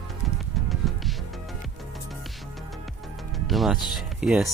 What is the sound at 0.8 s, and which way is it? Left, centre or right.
Music, centre.